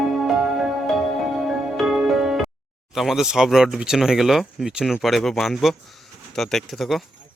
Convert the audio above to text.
তো আমাদের সব রড বিছানো হয়ে গেল, বিছানোর পরে এবার বাঁধবো। তা দেখতে থাকো।